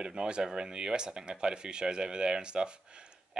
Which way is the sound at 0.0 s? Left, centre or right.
Right.